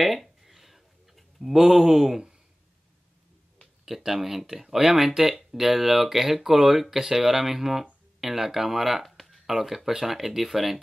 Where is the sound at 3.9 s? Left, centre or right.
Centre.